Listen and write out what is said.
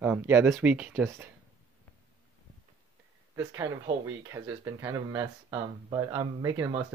Yeah, this week, just this kind of whole week has just been kind of a mess. But I'm making the most